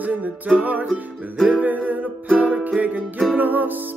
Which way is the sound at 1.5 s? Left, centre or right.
Right.